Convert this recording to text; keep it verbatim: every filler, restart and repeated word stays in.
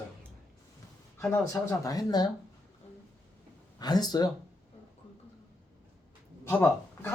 하나 차근차근 다 했나요? 안 했어요. 봐봐. 그러니까.